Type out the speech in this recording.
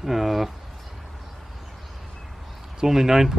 It's only 9.